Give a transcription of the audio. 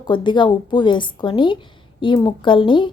కొద్దిగా ఉప్పు వేసుకొని ఈ ముక్కల్ని.